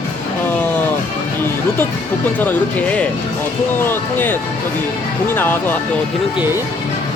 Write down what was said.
이 로또 복권처럼 이렇게 통에 저기 공이 나와서 되는 게임.